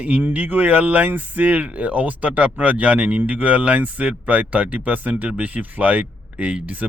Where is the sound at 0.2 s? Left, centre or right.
Right.